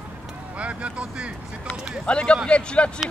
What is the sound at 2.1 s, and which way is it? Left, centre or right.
Speech, left.